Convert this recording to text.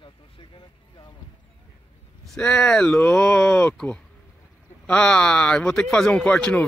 Cê é louco. Ah, eu vou ter que fazer um corte no